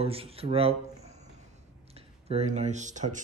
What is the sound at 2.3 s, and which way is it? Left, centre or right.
Speech, right.